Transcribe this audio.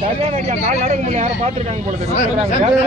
சரியான அடியா, கால் நடக்க முடியல, யாரும் பார்த்துருக்காங்க போல தெரியுது. சொல்றாங்க.